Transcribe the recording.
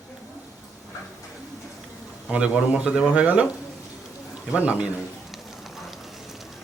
আমাদের গরম মশলা দেওয়া হয়ে গেল, এবার নামিয়ে নেব।